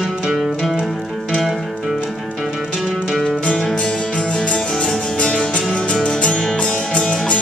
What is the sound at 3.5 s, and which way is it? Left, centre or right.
Music, left.